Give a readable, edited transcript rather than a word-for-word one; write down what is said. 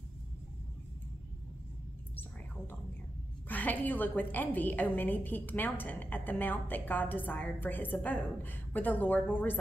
Sorry, hold on there. Why do you look with envy, O many-peaked mountain, at the mount that God desired for his abode, where the Lord will reside?